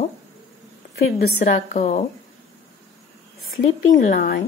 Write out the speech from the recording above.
फिर दूसरा curve, sleeping line.